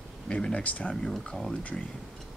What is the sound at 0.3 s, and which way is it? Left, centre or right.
Speech, left.